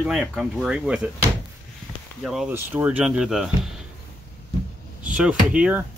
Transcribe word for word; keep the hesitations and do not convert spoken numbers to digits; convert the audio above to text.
Lamp comes right with it. You got all the storage under the sofa here.